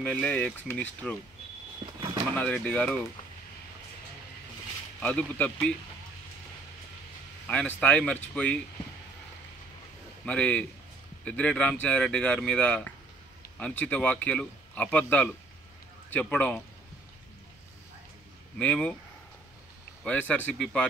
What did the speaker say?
MLA ex minister Amarnath Reddy గారు అదుపు తప్పి ఆయన స్థాయి మర్చిపోయి మరి పెద్దిరెడ్డి రామచంద్రారెడ్డి గారి మీద అనుచిత వ్యాఖ్యలు, అబద్ధాలు చెప్పడం మేము వైఎస్ఆర్సీపీ పార్టీ.